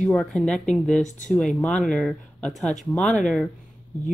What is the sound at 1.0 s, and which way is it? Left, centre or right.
Speech, left.